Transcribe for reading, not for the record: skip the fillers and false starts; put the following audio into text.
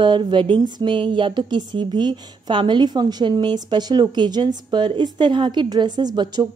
Weddings में या तो किसी भी फैमिली फंक्शन में, स्पेशल ओकेजन्स पर इस तरह के ड्रेसेस बच्चों।